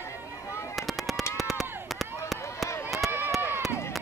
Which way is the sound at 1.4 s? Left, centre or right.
Centre.